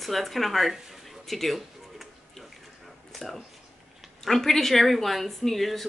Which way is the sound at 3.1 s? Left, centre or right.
Centre.